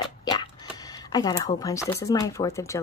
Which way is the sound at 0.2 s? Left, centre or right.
Centre.